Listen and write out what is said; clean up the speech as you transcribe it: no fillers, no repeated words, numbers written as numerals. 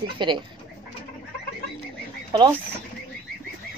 الفراخ. خلاص.